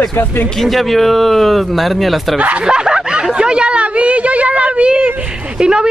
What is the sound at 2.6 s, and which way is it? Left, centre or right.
A woman's voice, right.